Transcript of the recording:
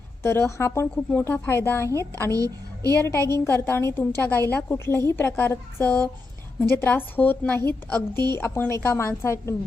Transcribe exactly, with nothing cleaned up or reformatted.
तर हा पण खूप मोठा फायदा आहे. आणि इयर टॅगिंग करताना तुमच्या गाईला कुठल्याही प्रकारचं म्हणजे त्रास होत नाहीत. अगदी आपण एका माणसा.